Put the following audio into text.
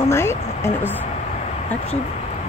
Night, and it was actually